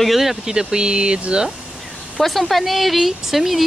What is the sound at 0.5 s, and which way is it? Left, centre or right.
Speech, centre.